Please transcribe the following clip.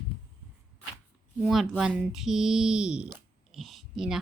งวดวันที่ นี่นะ